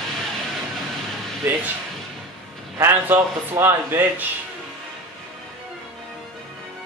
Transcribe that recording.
Bitch. Hands off the fly, bitch.